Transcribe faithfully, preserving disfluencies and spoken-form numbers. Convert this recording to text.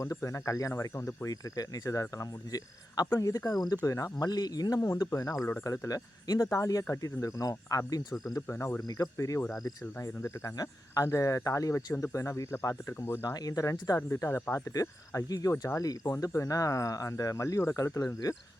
வந்து பார்த்தீங்கன்னா கல்யாணம் வரைக்கும் வந்து போயிட்டுருக்கு, நிச்சயதார்த்தம்லாம் முடிஞ்சு. அப்புறம் எதுக்காக வந்து பார்த்தீங்கன்னா மல்லி இன்னமும் வந்து பார்த்தீங்கன்னா அவளோட கழுத்தில் இந்த தாலியை கட்டிட்டு இருந்திருக்கணும் அப்படின்னு சொல்லிட்டு வந்து பார்த்தீங்கன்னா ஒரு மிகப்பெரிய ஒரு அதிர்ச்சியில் தான் இருந்துட்டு இருக்காங்க. அந்த தாலியை வச்சு வந்து பார்த்தீங்கன்னா வீட்டில் பார்த்துட்டு இருக்கும்போது தான் இந்த ரஞ்சிதா இருந்துட்டு அதை பார்த்துட்டு ஐயோ ஜாலி, இப்போ வந்து பார்த்தீங்கன்னா அந்த மல்லியோட கழுத்துலேருந்து